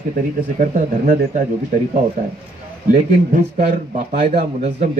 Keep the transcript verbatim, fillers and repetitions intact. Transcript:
के तरीके से करता है, धरना देता है, जो भी तरीका होता है, लेकिन घुस कर बाकायदा मुनज़्ज़म।